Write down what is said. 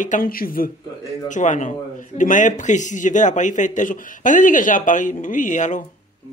Quand tu veux. Tu vois, non? De manière précise, je vais à Paris faire tel chose. Parce que que j'ai à Paris, oui, alors.